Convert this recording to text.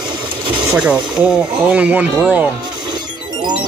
It's like a all-in-one brawl.